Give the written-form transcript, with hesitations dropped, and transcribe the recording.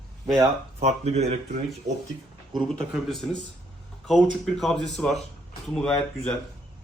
Veya farklı bir elektronik optik grubu takabilirsiniz. Kauçuk bir kabzesi var. Tutumu gayet güzel.